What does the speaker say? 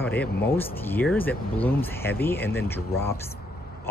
It. Most years it blooms heavy and then drops.